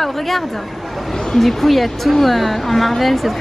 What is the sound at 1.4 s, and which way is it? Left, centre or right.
A woman's voice, centre.